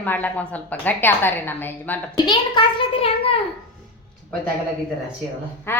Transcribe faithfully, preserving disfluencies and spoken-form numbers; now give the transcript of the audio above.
ಮಾಡ್ಲಕ್ ಒಂದ್ ಸ್ವಲ್ಪ ಗಟ್ಟಿ ಆತಾರ್ರಿ ನಮ್ಮ ಯಜಮಾನ್ರು. ಇದೇನು ಕಾಸ್ಲತ್ತೀರಿ ಹಂಗ? ಚಪಾತಿ ಆಗಲಾಗಿದ್ದಾರೆ ಹಸಿ ಅದಲ್ಲ. ಹಾ.